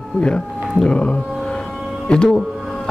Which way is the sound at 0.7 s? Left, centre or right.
Left.